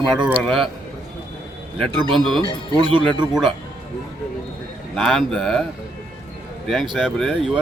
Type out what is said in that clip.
ಮಾಡೋರ ಲೆಟ್ರ್ ಬಂದದಂತ ತೋರಿಸಿದ್ರು. ಲೆಟ್ರ್ ಕೂಡ ನಾಂದ, ಪ್ರಿಯಾಂಕ್ ಸಾಹೇಬ್ರೆ, you.